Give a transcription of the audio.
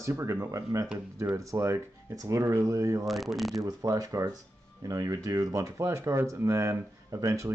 Super good method to do it. It's literally like what you do with flashcards. You know, you would do a bunch of flashcards, and then eventually